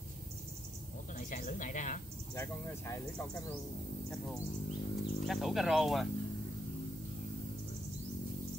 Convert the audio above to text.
Ủa cái này xài lưỡi này đây hả? Dạ con xài lưỡi câu cá rô. Cá rô. Cá thủ cá rô mà.